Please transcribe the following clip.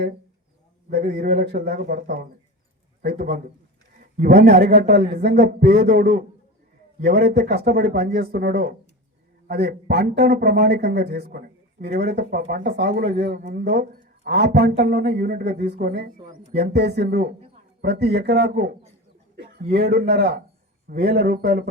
దగ్గర 20 లక్షల దాకా పడతా ఉంది రైతు బంధు. ఇవన్నీ అరికట్టాలి. నిజంగా పేదోడు ఎవరైతే కష్టపడి పనిచేస్తున్నాడో అదే పంటను ప్రామాణికంగా చేసుకొని, మీరు ఎవరైతే పంట సాగులో ఉందో ఆ పంటల్లోనే యూనిట్గా తీసుకొని ఎంత వేసిండ్రు, ప్రతి ఎకరాకు 7,500 రూపాయలు.